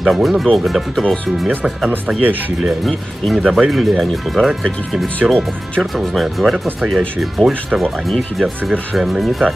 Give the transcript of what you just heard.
Довольно долго допытывался у местных, а настоящие ли они и не добавили ли они туда каких-нибудь сиропов. Черт его знает, говорят, настоящие. Больше того, они их едят совершенно не так.